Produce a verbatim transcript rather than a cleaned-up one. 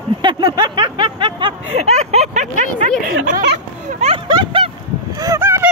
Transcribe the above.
Minggir, Imran.